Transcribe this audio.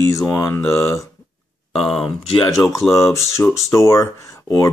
On the G.I. Joe Club store or